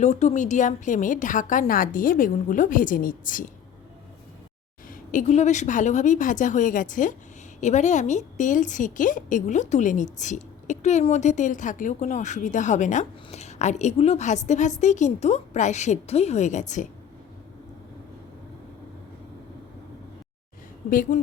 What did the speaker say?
Low to medium ফ্লেমে ঢাকা না দিয়ে বেগুনগুলো ভেজে নিচ্ছি। এগুলো বেশ ভালোভাবেই ভাজা হয়ে গেছে। এবারে আমি তেল ছেঁকে এগুলো তুলে নিচ্ছি। একটু এর মধ্যে তেল থাকলেও কোনো অসুবিধা হবে না। আর এগুলো ভাজতে ভাজতেই কিন্তু প্রায় সেদ্ধই হয়ে গেছে। বেগুন।